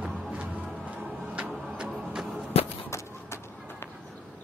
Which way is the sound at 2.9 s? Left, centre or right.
Left.